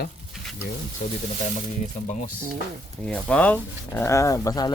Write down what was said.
Yun. So dito na tayo maglinis ng bangus. Iya, Pao. Ah, basa.